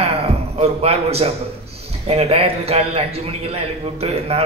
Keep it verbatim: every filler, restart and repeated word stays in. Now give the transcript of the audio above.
ஒரு barber shop. எங்கள் director காலையில் அஞ்சு மணிக்கெல்லாம் எழுப்பி விட்டு நான்.